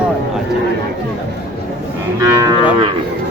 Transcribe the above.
আচ্ছা বন্ধুরা।